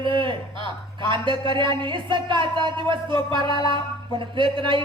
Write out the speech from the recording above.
खांदेकऱ्यांनी सकाळचा दिवस दोपाराला पण प्रेत नाही.